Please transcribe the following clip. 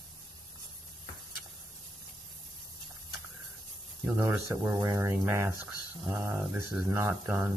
You'll notice that we're wearing masks. This is not done.